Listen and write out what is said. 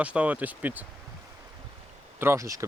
Влаштовуватись під трошечки.